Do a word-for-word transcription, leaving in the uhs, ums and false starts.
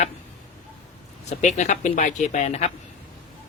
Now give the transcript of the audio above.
สเปคนะครับเป็น by Japan นะครับ